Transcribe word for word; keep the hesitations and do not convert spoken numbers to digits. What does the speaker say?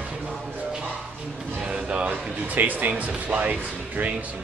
And uh, you can do tastings and flights and drinks. And